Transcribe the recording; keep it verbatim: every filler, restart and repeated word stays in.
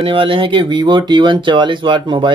करने वाले हैं कि वीवो टी वन चवालीस वाट मोबाइल।